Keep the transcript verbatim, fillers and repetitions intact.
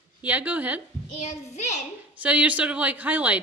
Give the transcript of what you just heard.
Yeah, go ahead. And then, So you're sort of like highlighting.